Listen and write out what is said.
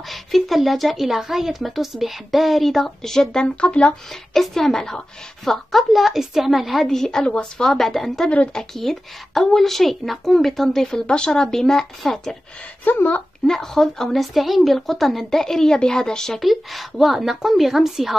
في الثلاجة إلى غاية ما تصبح باردة جدا قبل استعمالها. فقبل استعمال هذه الوصفة بعد أن تبرد أكيد، أول شيء نقوم بتنظيف البشرة بماء فاتر، ثم نأخذ أو نستعين بالقطن الدائرية بهذا الشكل ونقوم بغمسها.